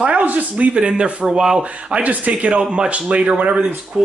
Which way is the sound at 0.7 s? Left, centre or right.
Right.